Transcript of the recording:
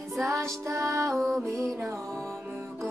目指した海の向こ。